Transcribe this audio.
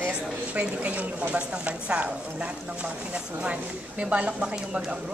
Pwede kayong lumabas ng bansa o lahat ng mga kinasuhan. May balak ba kayong mag-abroad?